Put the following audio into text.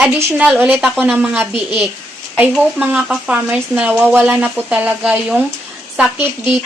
Additional ulit ako ng mga biik. I hope, mga ka-farmers, na nawawala na po talaga yung sakit dito.